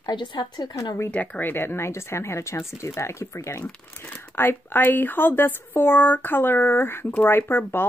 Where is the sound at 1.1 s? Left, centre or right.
Left.